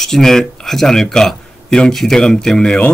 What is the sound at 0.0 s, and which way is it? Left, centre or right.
A man's voice, centre.